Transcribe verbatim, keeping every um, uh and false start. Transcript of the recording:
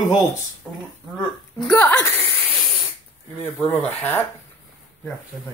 Holtz. Go. You mean a brim of a hat? Yeah, same thing.